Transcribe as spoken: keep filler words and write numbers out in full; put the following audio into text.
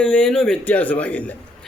ಏನೂ ವ್ಯತ್ಯಾಸವಾಗಿಲ್ಲ.